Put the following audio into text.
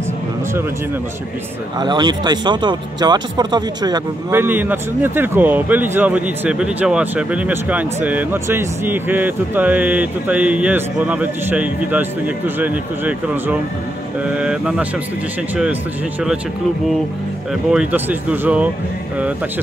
Nasze rodziny, nasi bliscy. Ale oni tutaj są, to działacze sportowi, czy jakby... No... Byli, znaczy nie tylko, byli zawodnicy, byli działacze, byli mieszkańcy. No część z nich tutaj jest, bo nawet dzisiaj ich widać, tu niektórzy krążą. Na naszym 110-lecie klubu było ich dosyć dużo. Tak się